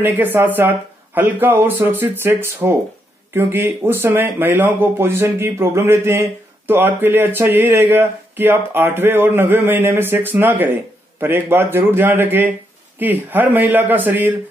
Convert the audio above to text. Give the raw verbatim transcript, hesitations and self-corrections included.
के साथ साथ हल्का और सुरक्षित सेक्स हो, क्योंकि उस समय महिलाओं को पोजीशन की प्रॉब्लम रहती है। तो आपके लिए अच्छा यही रहेगा कि आप आठवें और नौवें महीने में सेक्स ना करें। पर एक बात जरूर ध्यान रखें कि हर महिला का शरीर।